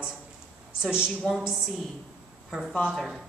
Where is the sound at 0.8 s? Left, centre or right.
Centre.